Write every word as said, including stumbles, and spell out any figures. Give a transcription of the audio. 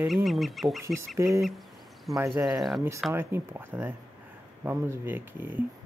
Muito pouco X P, mas é, a missão é que importa, né? Vamos ver aqui.